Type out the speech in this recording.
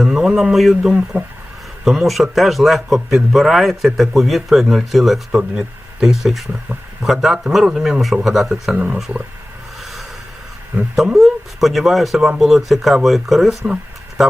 На мою думку, тому що теж легко підбирається таку відповідь 0,102 тисячних. Вгадати, ми розуміємо, що вгадати це неможливо. Тому, сподіваюся, вам було цікаво і корисно.